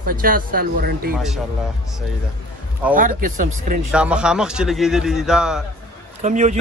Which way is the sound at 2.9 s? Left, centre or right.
Right.